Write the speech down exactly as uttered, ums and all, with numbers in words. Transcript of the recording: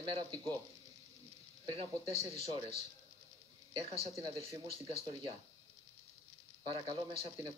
Μέρα από την Κω. Πριν από τέσσερις ώρες έχασα την αδελφή μου στην Καστοριά. Παρακαλώ μέσα από την